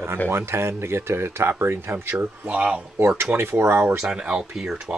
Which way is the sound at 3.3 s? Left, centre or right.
Right.